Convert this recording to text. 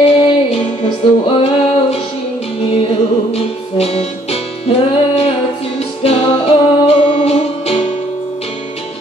'Cause the world she knew turned her to stone.